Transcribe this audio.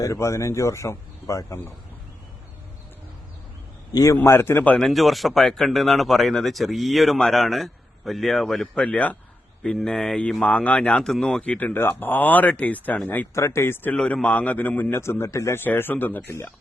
ഒരു 15 വർഷം പഴക്കമുണ്ടാവും. ഈ മരത്തിന് 15 വർഷം പഴക്കമുണ്ട് എന്നാണ് പറയുന്നത്. ചെറിയൊരു മരമാണ്, വലിയ വലുപ്പമില്ല. പിന്നെ ഈ മാങ്ങ ഞാൻ തിന്നു നോക്കിയിട്ടുണ്ട്, അപാര ടേസ്റ്റാണ്. ഞാൻ ഇത്ര ടേസ്റ്റുള്ള ഒരു മാങ്ങ ഇതിന് മുന്നേ തിന്നിട്ടില്ല, ശേഷം തിന്നിട്ടില്ല.